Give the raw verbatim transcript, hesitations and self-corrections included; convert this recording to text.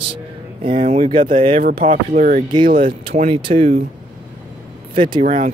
And we've got the ever popular Aguila twenty-two fifty round.